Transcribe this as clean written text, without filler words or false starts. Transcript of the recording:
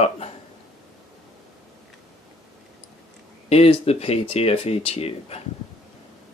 Is the PTFE tube.